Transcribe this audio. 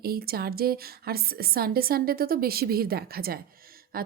এই চার্চে আর সানডেতে তো বেশি ভিড় দেখা যায়। আর।